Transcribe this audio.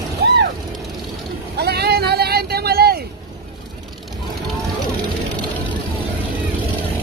Hale ain, hale ain, tema le.